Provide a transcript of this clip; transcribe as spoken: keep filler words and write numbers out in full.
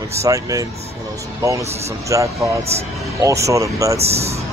Excitement, you know, some bonuses, some jackpots, all sort of bets.